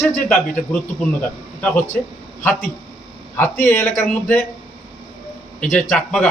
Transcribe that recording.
যে দাবি, এটা গুরুত্বপূর্ণ দাবি, এটা হচ্ছে হাতি। হাতি এই এলাকার মধ্যে এই যে চাকমাঘাট।